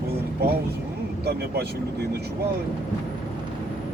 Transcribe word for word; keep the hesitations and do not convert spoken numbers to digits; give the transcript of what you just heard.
Хвилин паузу. Ну, там я бачив, люди і ночували.